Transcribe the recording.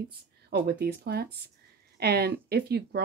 Or with these plants. And if you grow